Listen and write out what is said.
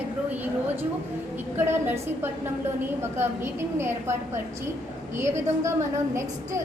ఈరోజు ఇక్కడ నర్సీపట్నంలోని ఒక మీటింగ్ని ఏర్పాటు పరిచి ఏ విధంగా మనం నెక్స్ట్